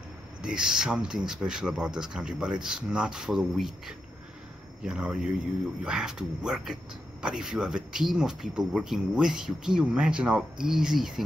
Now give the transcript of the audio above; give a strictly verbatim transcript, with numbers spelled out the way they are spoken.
There's something special about this country, but it's not for the weak. You know, you, you, you have to work it. But if you have a team of people working with you, can you imagine how easy things